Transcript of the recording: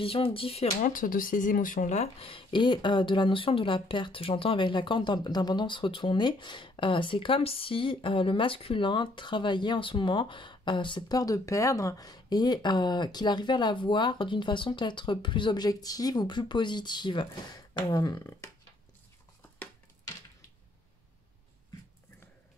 Vision différente de ces émotions-là et de la notion de la perte. J'entends avec la corde d'abondance retournée, c'est comme si le masculin travaillait en ce moment cette peur de perdre et qu'il arrivait à la voir d'une façon peut-être plus objective ou plus positive.